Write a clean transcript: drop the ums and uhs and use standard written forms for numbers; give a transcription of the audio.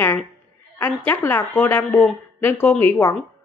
Anh chắc là cô đang buồn nên cô nghĩ quẩn.